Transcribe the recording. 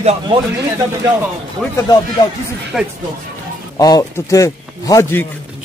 Ulica by dal 1500. A toto je hadík.